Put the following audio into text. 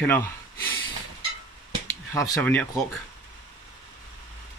Kind of 7:30, 8 o'clock.